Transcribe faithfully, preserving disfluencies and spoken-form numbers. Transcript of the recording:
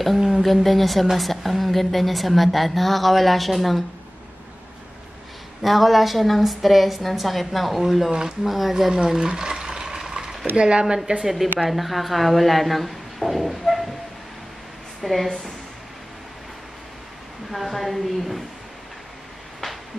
Ang ganda niya sa masa, ang ganda niya sa mata. Nakakawala siya ng nakakawala siya ng stress, ng sakit ng ulo, mga ganon. Paghalaman kasi, 'di ba, nakakawala ng stress. Nakaka-relieve.